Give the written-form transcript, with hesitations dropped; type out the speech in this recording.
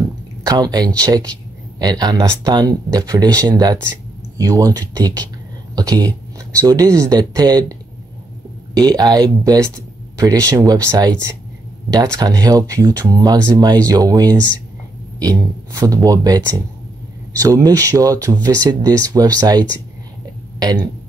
Come and check and understand the prediction that you want to take. Okay, so this is the third AI best prediction website that can help you to maximize your wins in football betting. So make sure to visit this website and